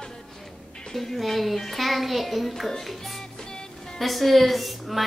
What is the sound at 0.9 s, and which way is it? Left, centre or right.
A woman's voice, centre.